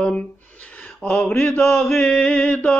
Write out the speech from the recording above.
Ağrı Dağı.